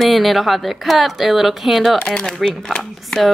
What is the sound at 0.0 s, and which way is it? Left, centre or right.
A woman's voice, centre.